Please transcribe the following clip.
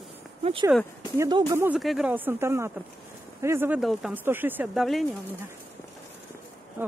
Ну что, недолго музыка играла с интернатом. Лиза выдала там 160 давления у меня.